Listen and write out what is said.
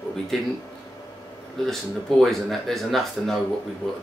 But we didn't. Listen, the boys and that, there's enough to know what we've got to